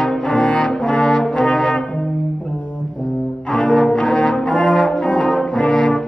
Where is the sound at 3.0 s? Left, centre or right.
Left.